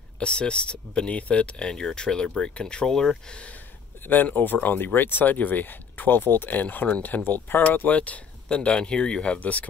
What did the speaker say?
assist beneath it and your trailer brake controller. Then over on the right side, you have a 12 volt and 110 volt power outlet. Then down here you have this